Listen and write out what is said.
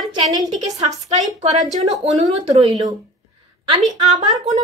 চ্যানেলটিকে সাবস্ক্রাইব করার জন্য অনুরোধ রইল। আমি আবার কোনো